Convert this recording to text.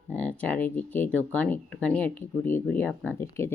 চারিদিকে দোকান, একটুখানি আর কি ঘুরিয়ে ঘুরিয়ে আপনাদেরকে।